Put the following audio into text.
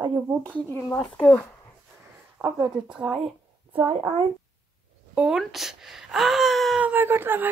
Ayuwoki die Maske ab, Leute. 3, 2, 1. Und. Ah, mein Gott, oh mein